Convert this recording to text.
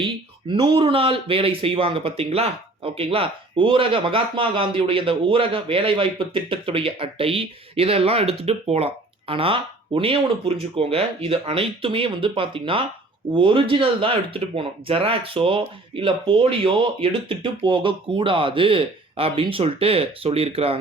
100 நாள் வேலை செய்வாங்க பார்த்தீங்களா? ஓகேங்களா? ஊரக மகாத்மா காந்தியுடைய இந்த ஊரக வேலைவாய்ப்பு திட்டத்துடைய அட்டை, இதெல்லாம் எடுத்துட்டு போகலாம். ஆனா ஒன்னே ஒன்று புரிஞ்சுக்கோங்க, இது அனைத்துமே வந்து பார்த்தீங்கன்னா ஒரிஜினல் தான் எடுத்துட்டு போகணும். ஜெராக்ஸோ இல்லை போலியோ எடுத்துட்டு போகக்கூடாது அப்படின்னு சொல்லிட்டு சொல்லியிருக்கிறாங்க.